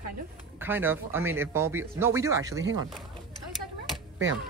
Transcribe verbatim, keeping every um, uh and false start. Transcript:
Kind of. Kind of. I mean, if Bulby... No, we do actually. Hang on. Oh, is that come here? Bam.